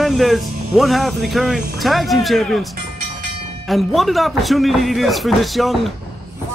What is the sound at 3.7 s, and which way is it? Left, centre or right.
Speech, centre.